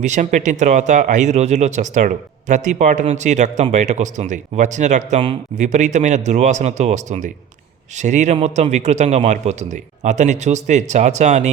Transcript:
విషం పెట్టిన తర్వాత 5 రోజుల్లో చస్తాడు. ప్రతి పాట నుంచి రక్తం బయటకు వస్తుంది. వచ్చిన రక్తం విపరీతమైన దుర్వాసనతో వస్తుంది. శరీరం మొత్తం వికృతంగా మారిపోతుంది. అతన్ని చూస్తే చాచా అని.